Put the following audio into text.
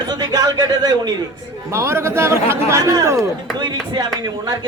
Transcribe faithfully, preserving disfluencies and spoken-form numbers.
যদি গাল কেটে যায় উনি রিক্স। বাবার কাছে আবার খাতে পারবেন তো? দুই রিক্সে আমি নেবো। ওনার।